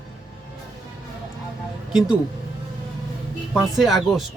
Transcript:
কিন্তু 5ই আগস্ট।